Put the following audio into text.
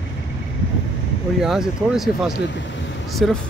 और यहाँ से थोड़े से फासले पे सिर्फ।